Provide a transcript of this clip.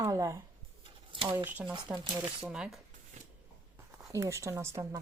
Ale, o, jeszcze następny rysunek. I jeszcze następna.